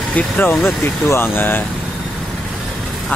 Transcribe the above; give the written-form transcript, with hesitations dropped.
திட்டுறவங்க திட்டுவாங்க.